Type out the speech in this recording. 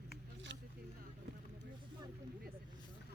Jag sa till Tilda att de hade.